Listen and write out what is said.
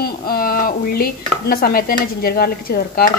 ഉള്ളി ഇടുന്ന സമയത്ത് തന്നെ ജിഞ്ചർ ഗാർലിക് ചേർക്കാറില്ല.